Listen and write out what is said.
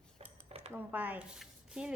ลงไปที่เหลือ